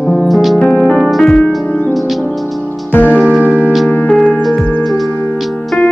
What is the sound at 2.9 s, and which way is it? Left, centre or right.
Music, left.